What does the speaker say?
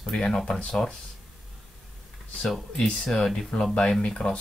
Free and open source. So it's developed by